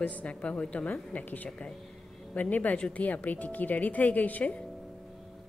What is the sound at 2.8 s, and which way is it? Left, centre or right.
Speech, left.